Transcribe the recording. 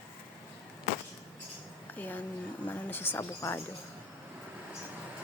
Ayan, umano na siya sa avocado.